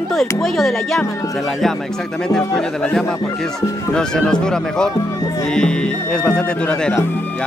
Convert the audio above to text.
Del cuello de la llama, ¿no? De la llama, exactamente el cuello de la llama, porque se nos dura mejor y es bastante duradera.